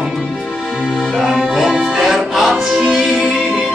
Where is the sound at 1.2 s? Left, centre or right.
Centre.